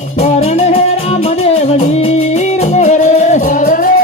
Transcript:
પરણે રામદેવ વીર રે.